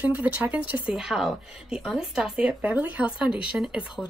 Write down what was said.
For the check-ins to see how the Anastasia Beverly Hills Foundation is holding.